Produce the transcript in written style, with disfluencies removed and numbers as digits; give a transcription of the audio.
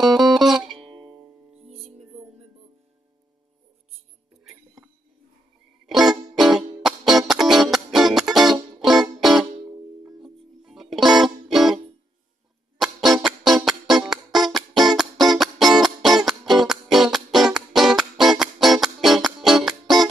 Snížíme volume, bo určitě potom.